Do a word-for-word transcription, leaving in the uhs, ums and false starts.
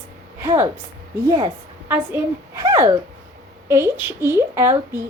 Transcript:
Helps. Yes, as in help. H E L P.